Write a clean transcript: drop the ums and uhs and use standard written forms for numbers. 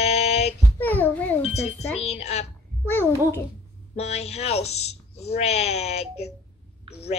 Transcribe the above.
왜 웃었어? To clean up 왜 웃겨? My house. Rag.